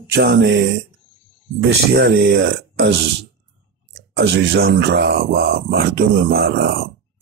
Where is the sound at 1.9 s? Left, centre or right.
Right.